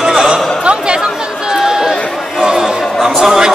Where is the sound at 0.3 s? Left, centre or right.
Right.